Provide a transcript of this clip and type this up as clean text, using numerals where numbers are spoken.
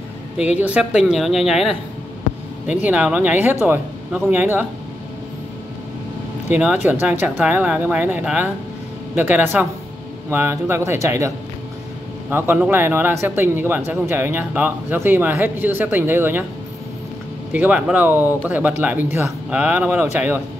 Thì cái chữ setting này nó nháy nháy này, đến khi nào nó nháy hết rồi, nó không nháy nữa thì nó chuyển sang trạng thái là cái máy này đã được cài đặt xong và chúng ta có thể chạy được. Đó, còn lúc này nó đang setting thì các bạn sẽ không chạy được nhá. Đó, sau khi mà hết cái chữ setting đây rồi nhá, thì các bạn bắt đầu có thể bật lại bình thường. Đó, nó bắt đầu chạy rồi.